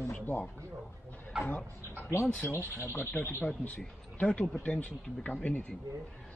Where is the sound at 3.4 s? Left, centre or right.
Left.